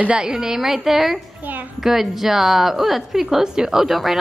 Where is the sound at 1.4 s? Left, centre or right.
Right.